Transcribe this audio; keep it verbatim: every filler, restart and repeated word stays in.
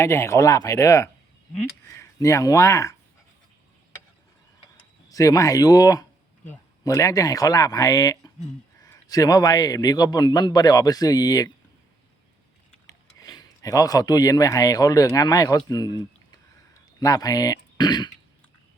จะให้เขาลาบให้เด้อ เนี่ยงว่า ซื้อมาให้อยู่ เมื่อแรงจะให้เขาลาบให้ ซื้อมาไว้นี่ก็มันบ่ได้ออกไปซื้ออีก ให้เขาเข้าตู้เย็นไว้ให้เขาเลิกงานมาให้เขา ลาบให้